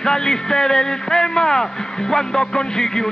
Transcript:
Saliste del tema cuando consiguió.